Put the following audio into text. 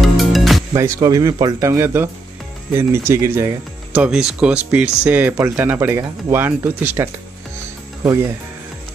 भाई इसको अभी मैं पलटाऊंगा तो ये नीचे गिर जाएगा, तो अभी इसको स्पीड से पलटाना पड़ेगा। 1 2 3 स्टार्ट। हो गया।